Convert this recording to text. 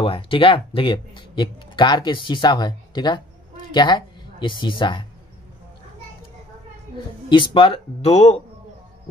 हुआ है, ठीक है। देखिए ये कार के शीशा है, ठीक है, क्या है ये शीशा है। इस पर दो।